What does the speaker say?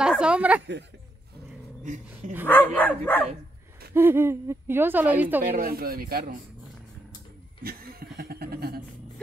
La sombra. Yo solo he visto un perro dentro de mi carro.